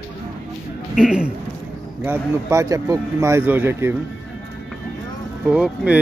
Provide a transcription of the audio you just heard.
Gado no pátio é pouco demais hoje aqui, viu? Pouco mesmo.